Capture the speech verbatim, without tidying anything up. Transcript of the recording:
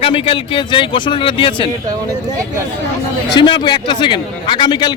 আগামীকালকে যে ঘোষণাটা দিয়েছেন, সীমা আপু একটা সেকেন্ড, আগামীকাল।